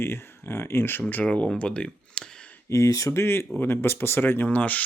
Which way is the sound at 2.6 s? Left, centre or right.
Left.